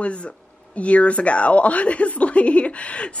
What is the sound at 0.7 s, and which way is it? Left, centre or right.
Speech, left.